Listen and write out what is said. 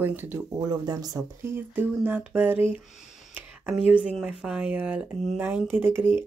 Going to do all of them, so please do not worry. I'm using my file 90 degree.